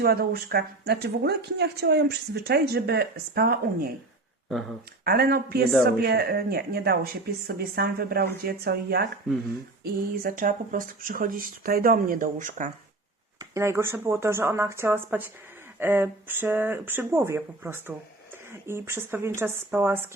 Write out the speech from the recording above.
Do łóżka. Znaczy w ogóle Kinia chciała ją przyzwyczaić, żeby spała u niej. Aha. Ale no pies sobie, nie dało się. Pies sobie sam wybrał gdzie, co i jak. I zaczęła po prostu przychodzić tutaj do mnie do łóżka. I najgorsze było to, że ona chciała spać przy głowie po prostu. I przez pewien czas spała z